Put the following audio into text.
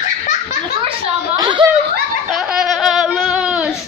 Of course, Lava. Lose.